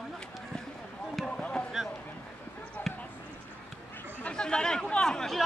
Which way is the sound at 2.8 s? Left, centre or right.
Left.